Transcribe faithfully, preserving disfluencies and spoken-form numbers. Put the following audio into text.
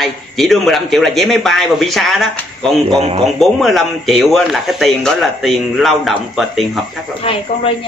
Chỉ đưa mười lăm triệu là vé máy bay và visa đó, còn Dạ. còn còn bốn mươi lăm triệu là cái tiền đó là tiền lao động và tiền hợp tác lao động. Thầy con.